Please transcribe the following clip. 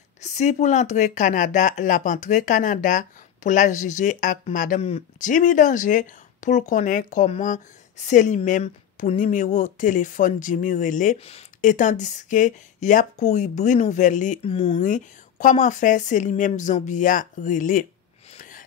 Si pou l antre Kanada, l ap antre Kanada pou l al jije ak madanm Jimmy Danger pou l konnen kòman se li menm pou nimewo telefòn Jimmy rele, e tandiske y ap kouri bri nouvèl li mouri, kòman fè se li menm zonbi a rele.